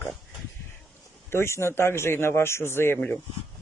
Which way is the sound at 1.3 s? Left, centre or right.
Left.